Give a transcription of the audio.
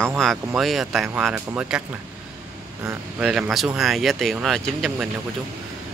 Hoa cũng mới tàn hoa rồi, cũng mới cắt nè. Đó. Và đây là mã số 2, giá tiền của nó là 900.000 nha cô chú.